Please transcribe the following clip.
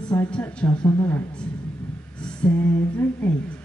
Side touch off on the right. 7, 8.